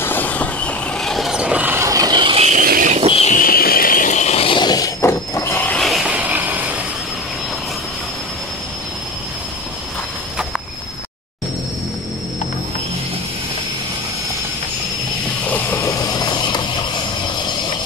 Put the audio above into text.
(no speech)